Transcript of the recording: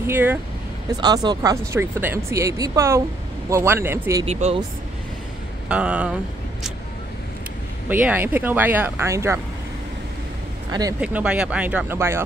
Here. It's also across the street for the MTA depot. Well, one of the MTA depots. But yeah, I ain't pick nobody up. I didn't pick nobody up. I ain't dropped nobody off.